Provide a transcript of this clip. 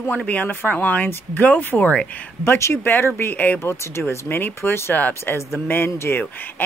Want to be on the front lines, go for it. But you better be able to do as many push-ups as the men do.